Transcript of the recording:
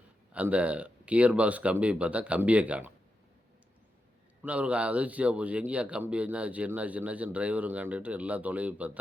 அந்த gear box கம்பியை பார்த்தா கம்பியே காணோம். அவருக்கு அதிர்ச்சியாக போச்சு. எங்கேயா கம்பி, என்னாச்சு என்னாச்சு என்னாச்சுன்னு டிரைவரும் கண்டக்டரும் எல்லாம் தொலைவி பார்த்தா.